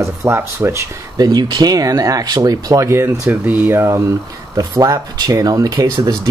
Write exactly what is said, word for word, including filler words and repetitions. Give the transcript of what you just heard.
Has a flap switch, then you can actually plug into the um, the flap channel. In the case of this